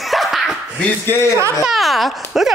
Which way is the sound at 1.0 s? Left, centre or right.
Left.